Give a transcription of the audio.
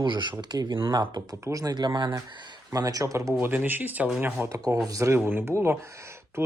Дуже швидкий, він надто потужний для мене. У мене чопер був 1,6, але в нього такого взриву не було. Тут